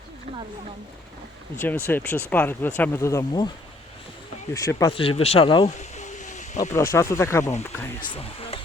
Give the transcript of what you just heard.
Zmarzną. Idziemy sobie przez park, wracamy do domu. Już się Patryś wyszalał. O proszę, a tu taka bombka jest. O.